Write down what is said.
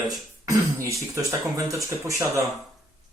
Jeśli ktoś taką wędeczkę posiada,